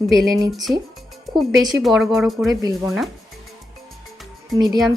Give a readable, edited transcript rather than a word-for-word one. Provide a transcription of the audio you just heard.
বেলে নিচ্ছি। খুব বেশি বড় বড় করে বেলবো না, মিডিয়াম।